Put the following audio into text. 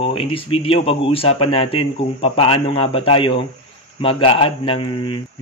In this video, pag-uusapan natin kung papaano nga ba tayo mag-a-add ng